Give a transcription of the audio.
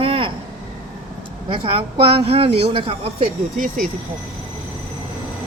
5 นะครับ กว้าง 5 นิ้วนะครับ offset อยู่ที่ 46